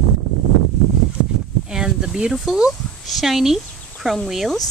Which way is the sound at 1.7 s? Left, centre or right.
Centre.